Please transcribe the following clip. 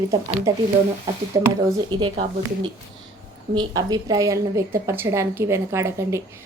జీవితం అంతటిలోనూ అత్యుత్తమ రోజు ఇదే కాబోతుంది. మీ అభిప్రాయాలను వ్యక్తపరచడానికి వెనకాడకండి.